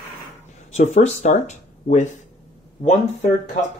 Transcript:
So first start with 1/3 cup.